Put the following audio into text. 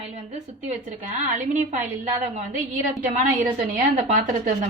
Foil வந்து சுற்றி வச்சுருக்கேன். அலுமினியம் ஃபாயில் இல்லாதவங்க வந்து ஈரமான ஈரத்துணியை அந்த பாத்திரத்தை அந்த